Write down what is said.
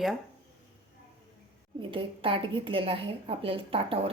मी ते एक ताट घेतलेलं आहे. आपल्याला ताटावर.